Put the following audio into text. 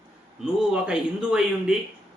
నువ్వు ఒక హిందువు అయి ఉండి.